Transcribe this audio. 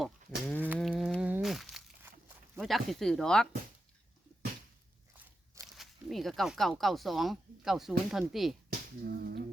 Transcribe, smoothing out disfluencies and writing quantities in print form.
อืม บ่จักสิซื้อดอก มีก็99 92 90ทนติ อืม